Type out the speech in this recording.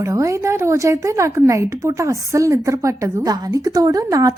గొడవైన రోజైతే నాకు నైట్ పూట అస్సలు నిద్ర పట్టదు. దానికి తోడు నా